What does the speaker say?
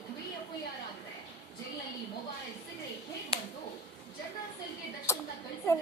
FIR ಆಗಿದೆ. ಜೈಲಲ್ಲಿ mobile, cigarette ಹೇಗ್ ಬಂತು? ಜನರಲ್ ಸೆಲ್ಗೆ ದರ್ಶನ್ನ ಕಳಿಸಿದ್ರೆ.